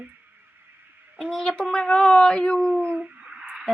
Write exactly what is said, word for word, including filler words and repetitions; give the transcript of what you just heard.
О, ні, я помираю.